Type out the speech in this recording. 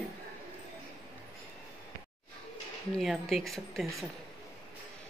ये आप देख सकते हैं सब।